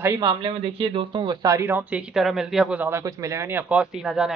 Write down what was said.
भाई मामले में देखिए दोस्तों सारी रोम्स एक ही तरह मिलती है, आपको ज़्यादा कुछ मिलेगा नहीं। Of course 3000।